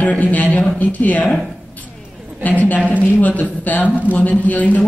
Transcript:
Emmanuel Itier and connected me with the Femme Women Healing the